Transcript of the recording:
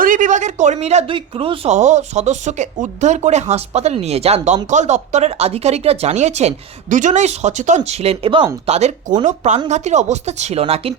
জরুরি বিভাগের কর্মীরা দুই ক্রু সহ সদস্যকে উদ্ধার করে হাসপাতালে নিয়ে যান। দমকল দপ্তরের আধিকারিকরা জানিয়েছেন, দুজনেই সচেতন ছিলেন এবং তাদের কোনো প্রাণঘাতীর অবস্থা ছিল না। কিন্তু।